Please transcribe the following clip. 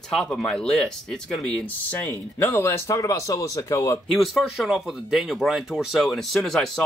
Top of my list. It's going to be insane. Nonetheless, talking about Solo Sikoa, he was first shown off with a Daniel Bryan torso, and as soon as I saw